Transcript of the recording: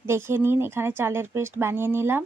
দেখে নিন, এখানে চালের পেস্ট বানিয়ে নিলাম।